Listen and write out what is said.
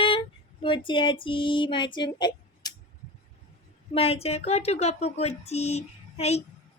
বসে আছি মায়ের সঙ্গে, মায়ের সঙ্গে কত গল্প করছি। এই।